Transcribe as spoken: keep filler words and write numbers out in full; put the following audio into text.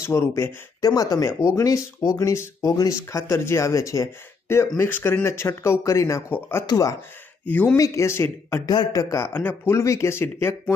સ્વરૂપે, તેમાં તમે ઓગણીસ ઓગણીસ ઓગણીસ ખાતર જે આવે છે તે મિક્સ કરીને છંટકાવ કરી નાખો, અથવા હ્યુમિક એસિડ અઢાર ટકા અને ફુલવિક એસિડ એક.